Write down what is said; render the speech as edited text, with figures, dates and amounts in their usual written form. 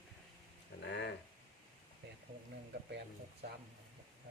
นะ 861กับ863